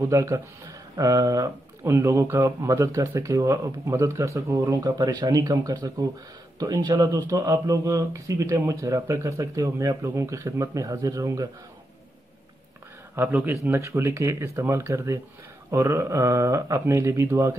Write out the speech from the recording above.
खुदा का उन लोगों का मदद कर सको और उनका परेशानी कम कर सको। तो इंशाल्लाह दोस्तों, आप लोग किसी भी टाइम मुझसे राब्ता कर सकते हो, मैं आप लोगों की खिदमत में हाजिर रहूँगा। आप लोग इस नक्श को लेके इस्तेमाल कर दे और अपने लिए भी दुआ।